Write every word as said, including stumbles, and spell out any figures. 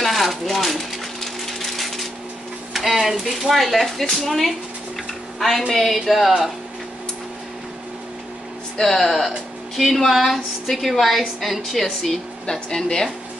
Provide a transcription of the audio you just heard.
I have one. And before I left this morning, I made uh, uh, quinoa, sticky rice, and chia seed that's in there.